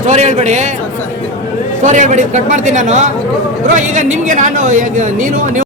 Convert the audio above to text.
Story ಹೇಳ್ಬೇಡಿ, story ಹೇಳ್ಬೇಡಿ, cut ಮಾಡ್ತೀನಿ ನಾನು. ಬ್ರೋ, ಈಗ ನಿಮಗೆ ನಾನು ಈಗ ನೀನು ನೀವು.